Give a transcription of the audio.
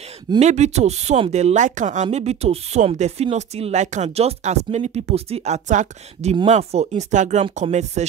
Maybe to some they like am, and maybe to some they fit not still like am, just as many people still attack the man for Instagram comment section.